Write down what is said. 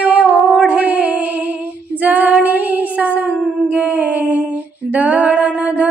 ओढे जणी संगे दळण.